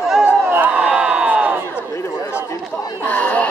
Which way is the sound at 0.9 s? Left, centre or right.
Centre.